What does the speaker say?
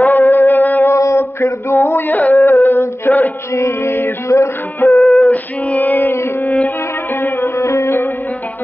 کردوویە تەرکی سرخ پۆشی.